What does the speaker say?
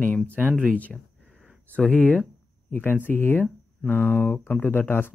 Names and region. So here you can see here. Now come to the task.